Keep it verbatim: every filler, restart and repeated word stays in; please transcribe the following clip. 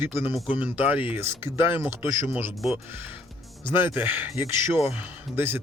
Закріпленому коментарі скидаємо, хто що може. Бо, знаєте, якщо десять.